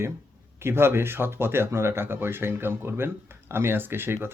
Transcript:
কিভাবে সৎ পথে আপনারা টাকা পয়সা ইনকাম করবেন, আমি আজকে সেই কথা।